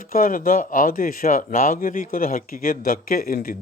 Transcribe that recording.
ಸರ್ಕಾರದ ಆದೇಶ ನಾಗರಿಕರ ಹಕ್ಕಿಗೆ ಧಕ್ಕೆ ಎಂದಿದ್ದಾರೆ.